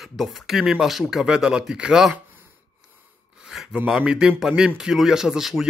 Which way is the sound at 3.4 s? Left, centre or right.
Centre.